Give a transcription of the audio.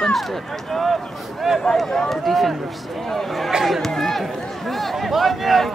Bunched up. The defenders. All three of them.